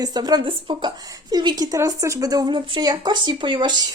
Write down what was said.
Jest naprawdę spoko. Filmiki teraz też będą w lepszej jakości, ponieważ